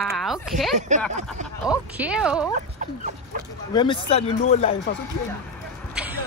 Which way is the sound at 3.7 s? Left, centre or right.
Centre.